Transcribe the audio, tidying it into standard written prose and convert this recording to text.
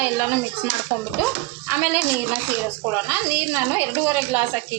ಎಲ್ಲನೂ ಮಿಕ್ಸ್ ಮಾಡ್ಕೊಂಡ್ಬಿಟ್ಟು ಆಮೇಲೆ ನೀರನ್ನ ಸೇರಿಸ್ಕೊಳ್ಳೋಣ. ನೀರು ನಾನು 2.5 ಗ್ಲಾಸ್ ಅಕ್ಕಿ.